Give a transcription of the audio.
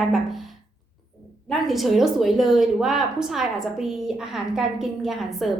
แบบ นั่งเฉยๆแล้วสวยเลย หรือว่าผู้ชายอาจจะไปอาหารการกินมีอาหารเสริม